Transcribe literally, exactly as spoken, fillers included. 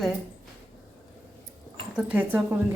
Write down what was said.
आता ठेचा करून.